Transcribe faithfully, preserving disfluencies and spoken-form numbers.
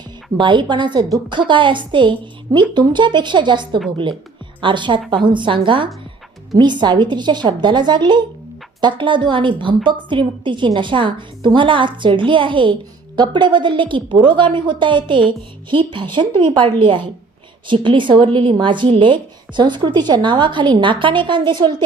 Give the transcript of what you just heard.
बाईपणाचं दुःख काय असते मी तुमच्यापेक्षा जास्त भोगले. आरशात पाहून सांगा, मी सावित्रीच्या शब्दाला जागले? तकलादू आणि भंपक स्त्रीमुक्तीची नशा तुम्हाला आज चढली आहे. कपडे बदलले की पुरोगामी होता येते ही फॅशन तुम्ही पाडली आहे. शिकली सवरलेली माझी लेक संस्कृतीच्या नावाखाली नाकाने कांदे सोलते.